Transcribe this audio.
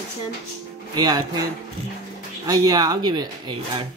10. 8 out of 10. Yeah, I'll give it 8 out of